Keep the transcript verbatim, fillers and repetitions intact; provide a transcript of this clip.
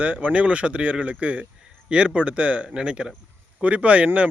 வன்னியகுல சத்திரியர்களுக்கு ஏற்படுத்த நினைக்கிறேன். குறிப்பாக என்ன?